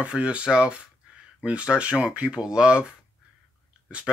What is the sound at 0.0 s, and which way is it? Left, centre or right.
Speech, right.